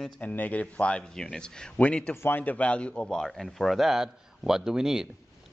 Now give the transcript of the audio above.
And negative 5 units. We need to find the value of r, and for that, what do we need?